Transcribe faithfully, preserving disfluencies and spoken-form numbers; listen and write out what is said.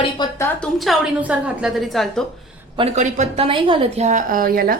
कढीपत्ता तुमच्या आवडीनुसार घातला तरी चालतो, पण कढीपत्ता नाही घालत ह्या याला.